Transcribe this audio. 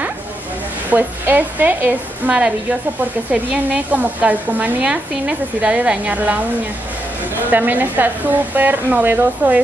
Pues este es maravilloso porque se viene como calcomanía sin necesidad de dañar la uña. También está súper novedoso.